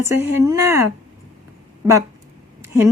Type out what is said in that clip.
จะเห็นหน้า แบบ เห็น